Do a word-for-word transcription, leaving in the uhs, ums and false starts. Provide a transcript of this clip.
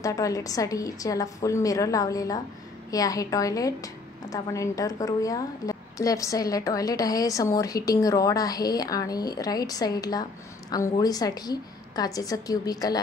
आता टॉयलेटसाठी ज्याला फुल मिरर लावलेला, हे आहे टॉयलेट. आता आपण एंटर करूया. लेफ्ट साईडला टॉयलेट आहे, समोर हिटिंग रॉड आहे आणि राईट साईडला आंघोळीसाठी काचेचं क्युबिकल.